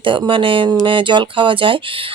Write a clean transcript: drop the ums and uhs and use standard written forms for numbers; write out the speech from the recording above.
মানে জল খাওয়া যায়।